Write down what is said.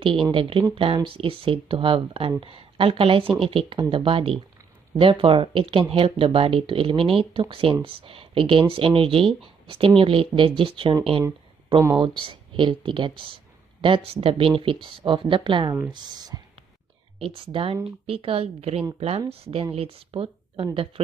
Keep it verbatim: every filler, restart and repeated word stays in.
In the green plums is said to have an alkalizing effect on the body. Therefore, it can help the body to eliminate toxins, regains energy, stimulate digestion, and promotes healthy guts. That's the benefits of the plums. It's done. Pickled green plums. Then let's put on the